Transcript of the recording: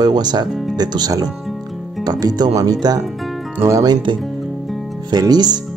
De WhatsApp de tu salón. Papito, mamita, nuevamente, feliz.